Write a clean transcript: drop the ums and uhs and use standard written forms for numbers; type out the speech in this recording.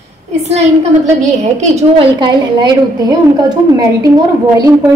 इस लाइन का मतलब ये है कि जो अल्काइल हैलाइड होते हैं उनका जो मेल्टिंग और बॉइलिंग पॉइंट।